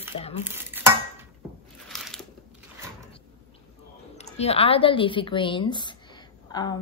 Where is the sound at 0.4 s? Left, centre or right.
Centre.